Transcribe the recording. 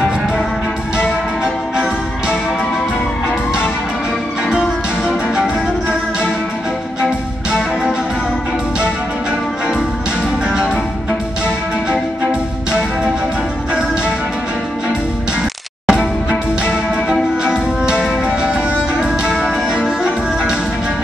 (no speech)